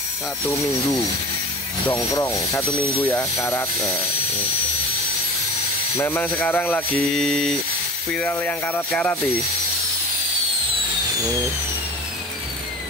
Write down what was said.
Satu minggu dongkrong, satu minggu ya karat. Nah, ini. Memang sekarang lagi viral yang karat-karat nih. Ini.